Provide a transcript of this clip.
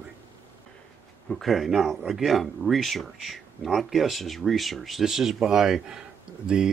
Okay, now again, research, not guesses, research. This is by the